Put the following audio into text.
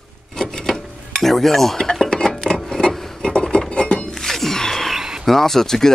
There we go. And also, it's a good